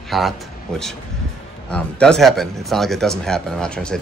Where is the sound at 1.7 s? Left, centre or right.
Centre.